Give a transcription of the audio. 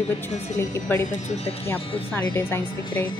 बच्चों से लेके बड़े बच्चों तक के आपको सारे डिज़ाइन दिख रहे हैं।